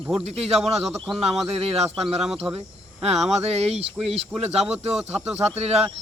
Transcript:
Vote দিতেই যাব না যতক্ষণ না আমাদের এই রাস্তা মেরামত হবে। হ্যাঁ, আমাদের এই স্কুলে যাবতীয় ছাত্রছাত্রীরা।